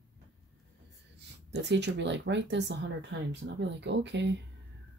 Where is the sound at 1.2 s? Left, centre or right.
Right.